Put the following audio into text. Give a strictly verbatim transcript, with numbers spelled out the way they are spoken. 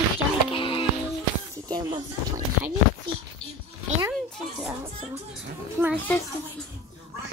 Guys, today we'll be playing hide and seek and yeah, so my sister.